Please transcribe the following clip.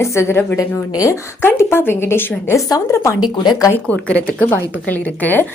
சிதற விடணும்னு கண்டிப்பா வெங்கடேஷ் வந்து சவுந்தரபாண்டி கூட கை கோர்க்கிறதுக்கு வாய்ப்புகள் இருக்கு.